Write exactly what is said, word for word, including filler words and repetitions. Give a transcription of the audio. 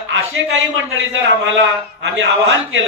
असे काही मंडळी जर आम्हाला आम्ही आवाहन केलं.